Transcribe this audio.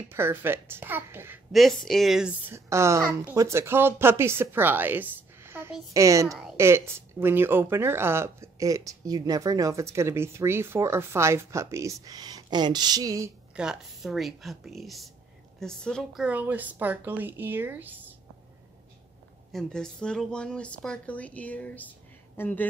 Perfect. Puppy. This is, what's it called? Puppy Surprise. Puppy Surprise. And it, when you open her up, you'd never know if it's going to be 3, 4, or 5 puppies. And she got 3 puppies. This little girl with sparkly ears, and this little one with sparkly ears, and this.